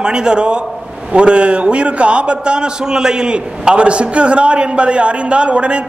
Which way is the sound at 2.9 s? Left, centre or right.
Right.